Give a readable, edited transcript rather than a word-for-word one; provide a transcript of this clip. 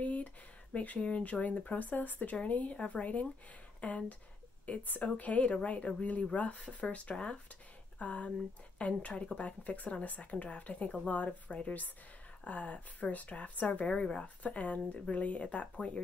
Read. Make sure you're enjoying the process, the journey of writing, and it's okay to write a really rough first draft and try to go back and fix it on a second draft. I think a lot of writers' first drafts are very rough, and really at that point you're